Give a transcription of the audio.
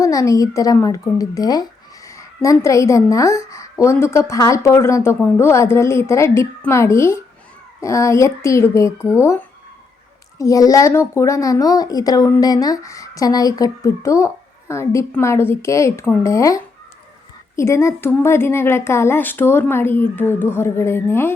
ನಾನು ಈ ಥರ ಮಾಡಿಕೊಂಡಿದ್ದೆ. ನಂತರ ಇದನ್ನು 1 ಕಪ್ ಹಾಲು ಪೌಡ್ರನ್ನ ತಗೊಂಡು ಅದರಲ್ಲಿ ಈ ಥರ ಡಿಪ್ ಮಾಡಿ ಎತ್ತಿ ಇಡಬೇಕು. ಎಲ್ಲನೂ ಕೂಡ ನಾನು ಈ ಥರ ಉಂಡೆನ ಚೆನ್ನಾಗಿ ಕಟ್ಬಿಟ್ಟು ಡಿಪ್ ಮಾಡೋದಕ್ಕೆ ಇಟ್ಕೊಂಡೆ. ಇದನ್ನು ತುಂಬ ದಿನಗಳ ಕಾಲ ಸ್ಟೋರ್ ಮಾಡಿ ಇಡ್ಬೋದು ಹೊರಗಡೆನೆ.